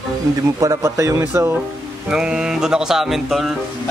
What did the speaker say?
Hindi mo pa napatay yung isa oh. Nung doon ako sa amin, tol.